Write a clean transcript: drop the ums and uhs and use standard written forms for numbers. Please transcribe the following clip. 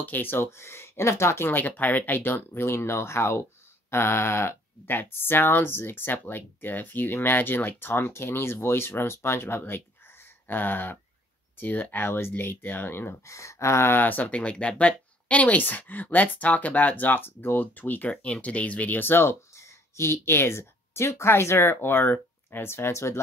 Okay, so enough talking like a pirate. I don't really know how that sounds, except like if you imagine like Tom Kenny's voice from SpongeBob, like 2 hours later, you know, something like that. But anyways, let's talk about Zox Goldtweaker in today's video. So he is Twokaizer, or as fans would